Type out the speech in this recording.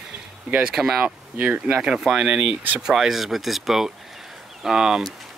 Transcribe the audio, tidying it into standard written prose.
You guys come out, you're not gonna find any surprises with this boat.